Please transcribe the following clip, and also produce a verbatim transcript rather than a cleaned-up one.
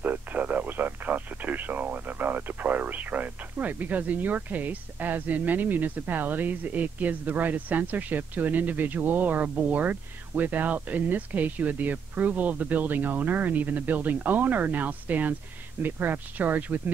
That uh, that was unconstitutional and amounted to prior restraint. Right, because in your case, as in many municipalities, it gives the right of censorship to an individual or a board without, in this case, you had the approval of the building owner, and even the building owner now stands perhaps charged with